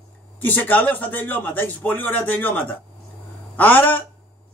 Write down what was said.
Και είσαι καλός στα τελειώματα, έχεις πολύ ωραία τελειώματα. Άρα.